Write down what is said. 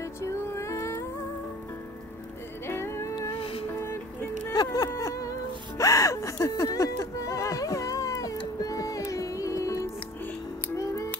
You well, that I'm working out.